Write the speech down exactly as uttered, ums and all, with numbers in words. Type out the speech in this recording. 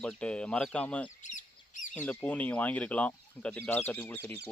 பட்டு மறக்காமல் இந்த பூ நீங்கள் வாங்கியிருக்கலாம். கத்தி டார்க் கத்திரிப்பூ செடி பூ.